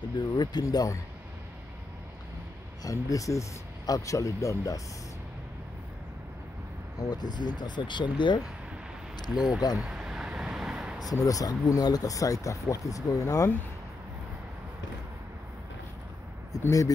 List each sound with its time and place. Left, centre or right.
0.2 s speech: left
2.8 s speech: left
7.0 s speech: left
9.3 s speech: centre
9.8 s vehicle: centre
11.1 s speech: left
16.5 s a sound: left